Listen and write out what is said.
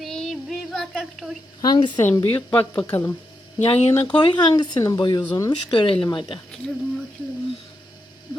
Bir bak kaktus. Hangisi en büyük? Bak bakalım. Yan yana koy, hangisinin boyu uzunmuş görelim hadi. Bakalım bakalım.